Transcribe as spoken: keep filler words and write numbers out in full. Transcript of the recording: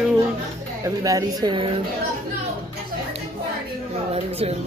Everybody's here. Everybody's here.